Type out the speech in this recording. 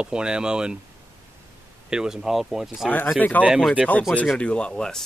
Point ammo and hit it with some hollow points and see what the damage difference is. Hollow points are going to do a lot less.